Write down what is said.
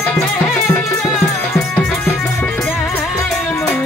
দেখিব আমি যদি যাই।